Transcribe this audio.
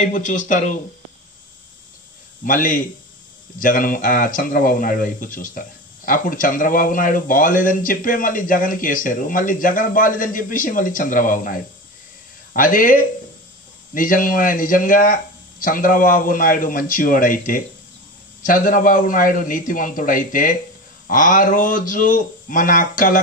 వైపు చూస్తారు, మళ్ళీ చంద్రబాబు నాయుడు వైపు చూస్తారు. అప్పుడు చంద్రబాబు నాయుడు బాగాలేదని చెప్పి మళ్ళీ జగన్కి వేశారు, మళ్ళీ జగన్ బాగాలేదని చెప్పేసి మళ్ళీ చంద్రబాబు నాయుడు. అదే నిజంగా చంద్రబాబు నాయుడు మంచివాడైతే, చంద్రబాబు నాయుడు నీతివంతుడైతే ఆ రోజు మన అక్కల.